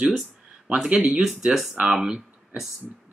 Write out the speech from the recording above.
Juice. Once again, they use this as